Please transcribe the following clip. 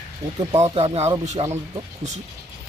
ওকে পাওয়াতে আমি আরও বেশি আনন্দিত, খুশি।